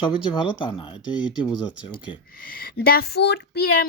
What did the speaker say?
সবই যে ভালো তা না, এটা বোঝাচ্ছে। ওকে। The food pyramid.